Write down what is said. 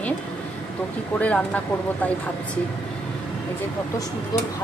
তো কি করে রান্না করব তাই ভাবছি। এই যে কত সুন্দর।